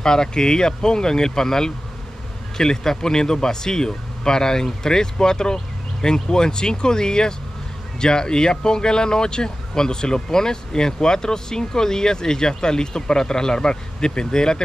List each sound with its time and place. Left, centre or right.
0.0 s speech: centre